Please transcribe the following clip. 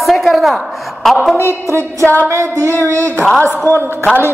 से करना, अपनी त्रिज्या में दी हुई घास को खाली।